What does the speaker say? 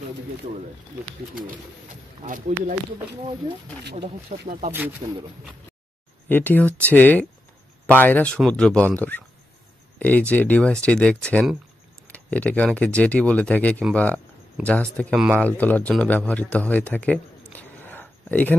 ওদিকে চলে যায় শিপ নিয়ে। আর ওই যে লাইট জ্বলতেছে না, ওই যে ওটা হচ্ছে আপনার তাপবিদ্যুৎ কেন্দ্র। এটি হচ্ছে পায়রা সমুদ্র বন্দর। এই যে ডিভাইসটি দেখছেন, এটাকে অনেকে জেটি বলে থাকে কিংবা জাহাজ থেকে মাল তোলার জন্য ব্যবহৃত হয়ে থাকে। এখানে।